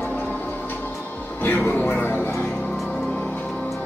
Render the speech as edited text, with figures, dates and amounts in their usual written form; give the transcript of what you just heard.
Even when I lie.